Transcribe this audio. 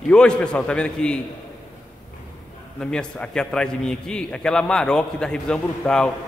E hoje, pessoal, tá vendo aqui, aqui atrás de mim aqui, aquela Amarok da revisão brutal.